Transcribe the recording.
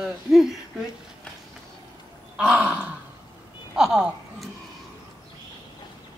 आ।